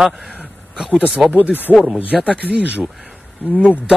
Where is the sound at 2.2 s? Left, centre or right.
Right.